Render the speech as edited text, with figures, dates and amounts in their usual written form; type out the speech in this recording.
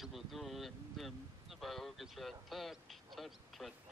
Då det bara hugger tvärt, tvärt, tvärt, tvärt.